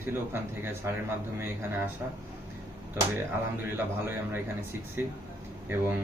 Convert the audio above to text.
ছিল, ওখান থেকে স্যারের মাধ্যমে এখানে আসা। তবে আলহামদুলিল্লাহ ভালোই আমরা এখানে শিখছি এবং।